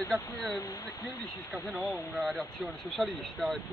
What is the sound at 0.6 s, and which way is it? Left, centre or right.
Speech, left.